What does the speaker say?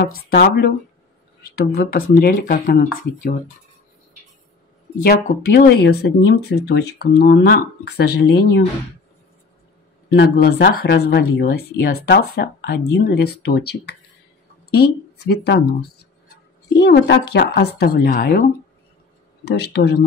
Вставлю, чтобы вы посмотрели, как она цветет. Я купила ее с одним цветочком, но она, к сожалению, на глазах развалилась. И остался один листочек и цветонос. И вот так я оставляю. То что же?